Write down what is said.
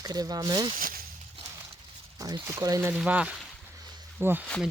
Krywamy. A jest tu kolejne dwa. Ło, będzie.